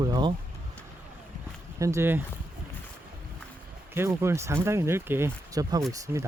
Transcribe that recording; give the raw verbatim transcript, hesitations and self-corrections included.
고요. 현재 계곡을 상당히 넓게 접하고 있습니다.